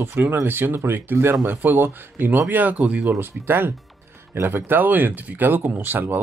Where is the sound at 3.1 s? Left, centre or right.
Right.